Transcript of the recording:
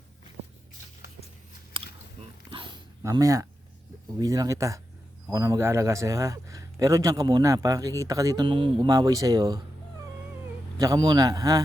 Mamaya, uwi na lang kita. Ako na mag-aalaga sa'yo, ha. Pero diyan ka muna, pakikita ka dito nung umaway sa'yo. Diyan ka muna, ha.